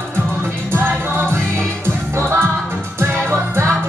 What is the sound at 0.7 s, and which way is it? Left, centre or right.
Music, right.